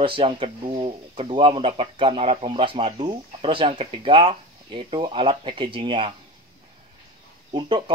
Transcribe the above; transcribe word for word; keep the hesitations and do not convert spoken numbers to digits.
Terus yang kedua, kedua mendapatkan alat pemeras madu. Terus yang ketiga yaitu alat packagingnya. Untuk